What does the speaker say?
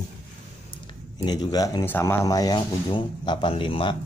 Ini juga, ini sama sama yang ujung 85.